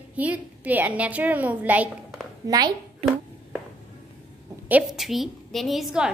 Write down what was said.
He play a natural move like knight to f3, then he's gone.